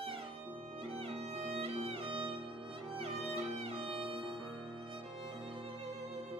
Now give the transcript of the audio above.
(no speech)